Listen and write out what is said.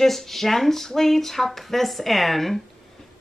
Just gently tuck this in.